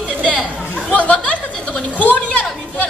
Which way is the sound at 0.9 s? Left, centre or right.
Left.